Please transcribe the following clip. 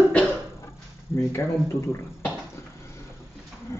Me cago en tu turra.